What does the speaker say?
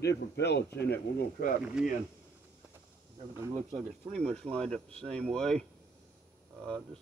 Different pellets in it. We're going to try it again. Everything looks like it's pretty much lined up the same way. Just